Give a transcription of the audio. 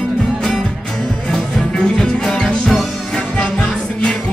Будет хорошо, когда нас не